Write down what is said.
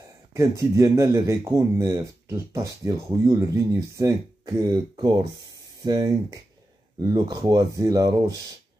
Quinté ديالنا اللي غيكون في 13 ديال الخيول، réunion 5، course 5، Le Croisé Laroche.